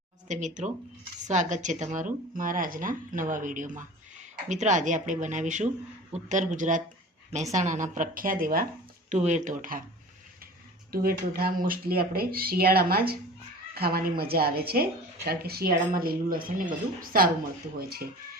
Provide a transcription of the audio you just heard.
નમસ્તે મિત્રો, સ્વાગત છે તમારું મારા આજના નવા વિડીયોમાં. મિત્રો, આજે આપણે બનાવીશું ઉત્તર ગુજરાત મહેસાણાના પ્રખ્યાત એવા તુવેર ટોઠા. તુવેર ટોઠા મોસ્ટલી આપણે શિયાળામાં જ ખાવાની મજા આવે છે, કારણ કે શિયાળામાં લીલું લસણ ને બધું સારું મળતું હોય છે.